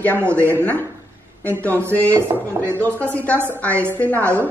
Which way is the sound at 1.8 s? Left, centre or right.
Right.